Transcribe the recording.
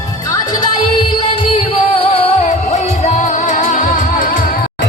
আজরাইল নিব ভৈরা।